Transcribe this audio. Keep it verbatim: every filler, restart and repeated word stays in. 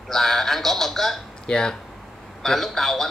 Là ăn cỏ mực á. Dạ. Mà lúc đầu anh.